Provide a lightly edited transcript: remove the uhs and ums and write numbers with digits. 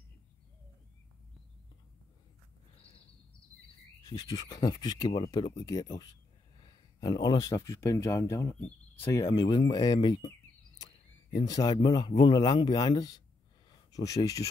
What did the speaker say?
I've just given her a bit up the gatehouse. And honest, I've just been driving down and see it in my wing, me inside mirror, running along behind us. So she's just